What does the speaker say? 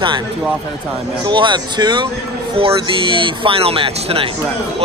Time. 2 off at a time, yeah. So we'll have 2 for the final match tonight. Correct.